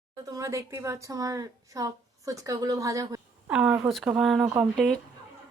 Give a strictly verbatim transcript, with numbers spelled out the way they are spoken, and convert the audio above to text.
তো তোমরা দেখতেই পাচ্ছ আমার সব ফুচকাগুলো ভাজা হয়ে আমার ফুচকা বানানো কমপ্লিট।